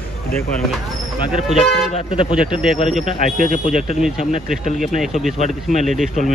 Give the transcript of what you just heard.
देख पा रहे होंगे। बाकी प्रोजेक्टर की बात करें तो प्रोजेक्टर देख पा रहे हैं जो अपना IPS के प्रोजेक्टर में अपना क्रिस्टल की अपना 120 वाट की इसमें LED installment.